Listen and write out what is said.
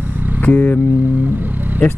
Que esta